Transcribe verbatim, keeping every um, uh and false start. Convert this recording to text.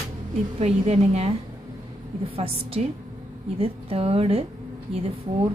இப்போ இது என்னங்க? இது ஃபஸ்ட்டு, இது தேர்டு, இது ஃபோர்த்.